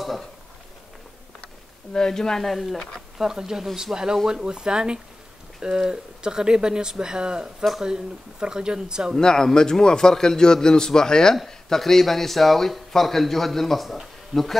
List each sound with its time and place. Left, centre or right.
2.0 s a man's voice: centre
2.5 s speech: centre
3.2 s speech: centre
9.1 s a man's voice: centre